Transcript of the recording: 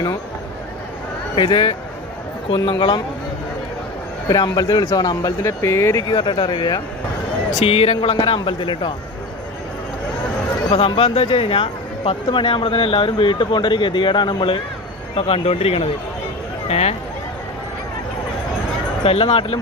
ഇത് കുന്നംകുളം ഒരു അമ്പലത്തിൽ ഉത്സവമാണ്. അമ്പലത്തിന്റെ പേര് എനിക്ക് കറക്റ്റായിട്ട് അറിയില്ല. ചീരംകുളങ്ങര അമ്പലത്തിൽ കേട്ടോ. അപ്പോൾ സംഭവം എന്താ വെച്ച് കഴിഞ്ഞാൽ 10 മണിയാകുമ്പോഴത്തേന് എല്ലാവരും വീട്ടിൽ പോകേണ്ട ഒരു ഗതികേടാണ് നമ്മൾ ഇപ്പോൾ കണ്ടുകൊണ്ടിരിക്കണത്. ഇപ്പോൾ എല്ലാ നാട്ടിലും.